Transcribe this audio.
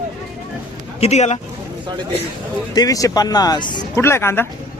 किती गेला? 2350. कुठला आहे कांदा?